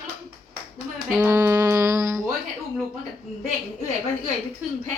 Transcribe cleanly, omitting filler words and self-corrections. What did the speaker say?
โอ้ยแค่อุ้มลูกมันก็เด้งเอื้อยไปเอื้อยไปครึ่งแพะ